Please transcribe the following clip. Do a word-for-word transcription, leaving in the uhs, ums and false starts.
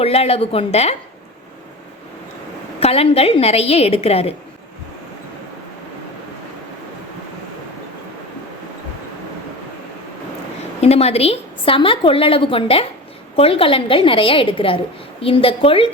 கொள்ளளவு கொண்ட கலன்கள் நிறைய எடுக்கிறாரு. இந்த மாதிரி சம கொள்ளளவு கொண்ட கொள்கலன்கள் நிறைய எடுக்கிறாரு. இந்த கொள்.